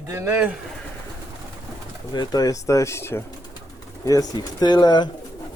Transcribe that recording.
Dyny. Wy to jesteście. Jest ich tyle.